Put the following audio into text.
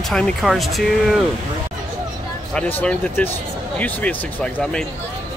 Timey cars too. I just learned that this used to be a Six Flags. I made